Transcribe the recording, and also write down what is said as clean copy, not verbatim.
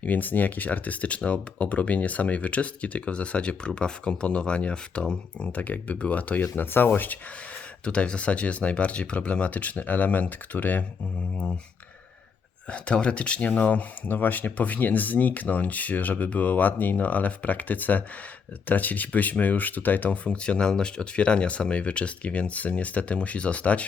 Więc nie jakieś artystyczne obrobienie samej wyczystki, tylko w zasadzie próba wkomponowania w to, tak jakby była to jedna całość. Tutaj w zasadzie jest najbardziej problematyczny element, który teoretycznie no właśnie powinien zniknąć, żeby było ładniej, no ale w praktyce tracilibyśmy już tutaj tą funkcjonalność otwierania samej wyczystki, więc niestety musi zostać.